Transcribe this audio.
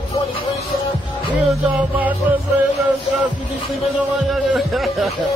Real job, my. You be sleeping on my.